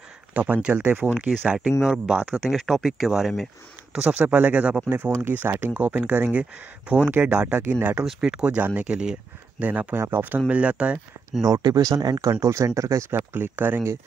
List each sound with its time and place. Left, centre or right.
0.3 s speech: right
2.5 s speech: centre
3.9 s speech: centre
4.2 s speech: right
5.3 s speech: right
5.8 s speech: right
8.0 s speech: centre
8.5 s speech: right
8.8 s speech: centre
9.6 s speech: right
11.4 s speech: right
13.1 s speech: right